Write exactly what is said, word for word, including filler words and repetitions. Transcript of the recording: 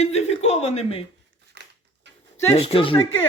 Ідентифікованими. Це що Я ж кажу. таке?